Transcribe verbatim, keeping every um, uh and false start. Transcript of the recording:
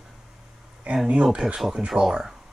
and a NeoPixel controller.